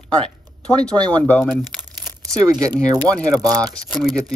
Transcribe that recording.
All right, 2021 Bowman. See what we get in here. One hit a box. Can we get the